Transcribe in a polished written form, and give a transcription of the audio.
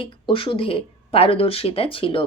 ওষুধে পারদর্শিতা ছিল।